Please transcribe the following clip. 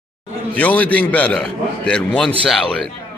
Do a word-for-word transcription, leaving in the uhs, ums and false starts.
The only thing better than one salad.